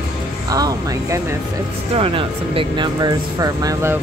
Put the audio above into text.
Oh my goodness, it's throwing out some big numbers for my low